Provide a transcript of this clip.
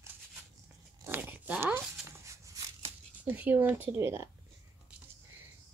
Like that, if you want to do that.